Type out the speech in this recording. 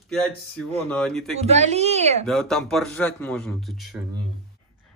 Пять всего, но они такие. Удали! Да там поржать можно, ты чё, не.